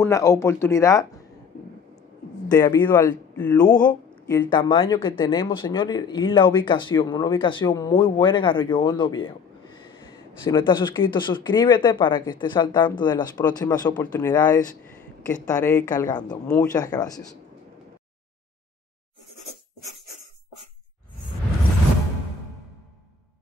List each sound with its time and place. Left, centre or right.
0.0 s speech: centre
2.5 s speech: centre
4.4 s speech: centre
10.5 s speech: centre